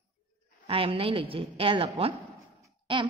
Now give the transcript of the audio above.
આ એમ નહીં લઈ જઈએ, એલ અપોન એમ.